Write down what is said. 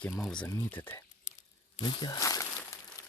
Я мав замітити? Ну як?